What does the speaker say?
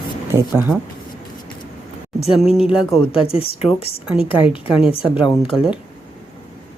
हे पहा, जमिनीला गवताचे स्ट्रोक्स आणि काही ठिकाणी असा ब्राऊन कलर.